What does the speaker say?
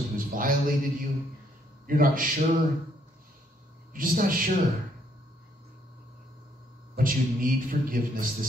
Who's violated you. You're not sure. You're just not sure. But you need forgiveness this